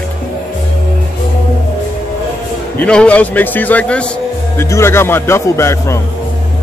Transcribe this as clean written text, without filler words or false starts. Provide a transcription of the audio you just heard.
You know who else makes tees like this? The dude I got my duffel bag from.